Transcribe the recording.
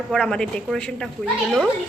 তারপর আমাদের ডেকোরেশনটা হয়ে গেল।